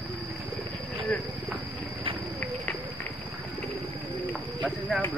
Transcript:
Pasirnya.